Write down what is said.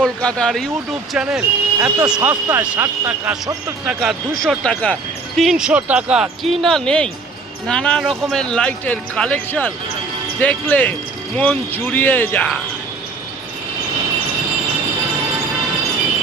কলকাতার YouTube channel. এত সস্তায় 60 টাকা, 70 টাকা, 200 টাকা, 300 টাকা, কি না নেই। নানা রকমের লাইটের কালেকশন দেখলে মন জুড়িয়ে যায়।